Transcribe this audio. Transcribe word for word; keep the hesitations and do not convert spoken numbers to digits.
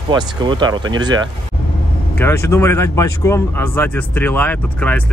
Пластиковую тару-то нельзя. Короче, думали дать бочком, а сзади стрела, этот Крайслер.